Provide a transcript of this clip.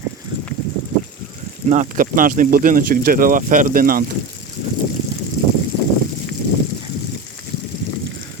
Надкапнажний будиночок джерела Фердинанд.